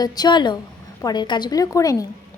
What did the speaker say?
তো চলো পরের কাজগুলো করে নিই।